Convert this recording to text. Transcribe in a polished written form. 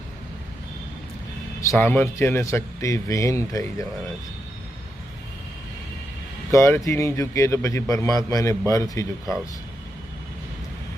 સામર્થ્ય અને શક્તિ વિહીન થઈ જવાના છે. કરથી નહીં ઝૂકે તો પછી પરમાત્મા એને બળથી ઝુકાવશે.